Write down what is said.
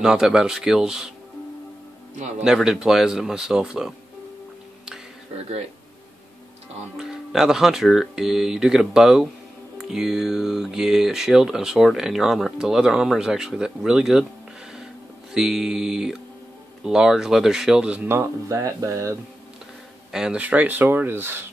Not that bad of skills. Not at all. Never did play as it myself, though. It's very great. Onward. Now the hunter, you do get a bow, you get a shield and a sword, and your armor. The leather armor is actually really good. The large leather shield is not that bad. And the straight sword is